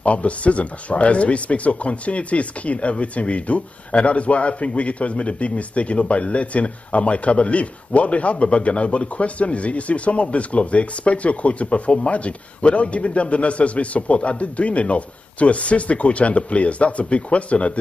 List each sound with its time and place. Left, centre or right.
0.0 s speech: left